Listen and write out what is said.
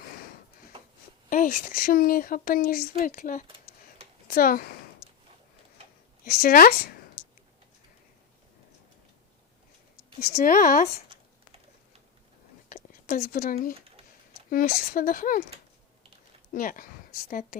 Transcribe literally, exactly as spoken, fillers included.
Ej, straciłem mniej H P niż zwykle. Co? Jeszcze raz? Jeszcze raz? Bez broni. Mam jeszcze spadochron? Nie, niestety.